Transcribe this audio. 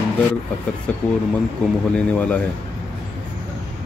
सुंदर, आकर्षक और मन को मोह लेने वाला है।